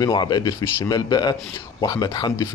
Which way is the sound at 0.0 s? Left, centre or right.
Centre.